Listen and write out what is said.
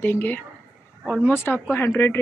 देंगे। ऑलमोस्ट आपको 100।